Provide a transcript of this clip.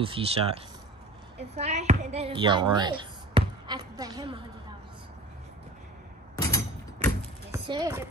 Goofy shot. If I miss, I have to bet him $100. Yes, sir.